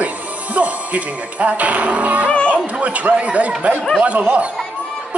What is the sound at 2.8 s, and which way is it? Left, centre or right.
Speech, right.